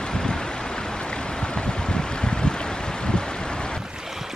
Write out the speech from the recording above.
(no speech)